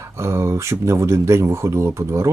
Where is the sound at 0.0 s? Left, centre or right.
Right.